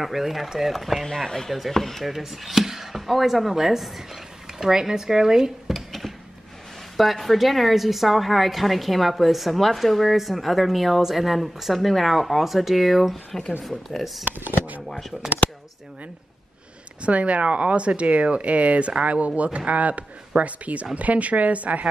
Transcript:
Don't really have to plan that. Like, those are things that are just always on the list. Right, Miss Girly? But for dinners, you saw how I kind of came up with some leftovers, some other meals, and then something that I'll also do, I can flip this if you want to watch what Miss Girl's doing. Something that I'll also do is I will look up recipes on Pinterest. I have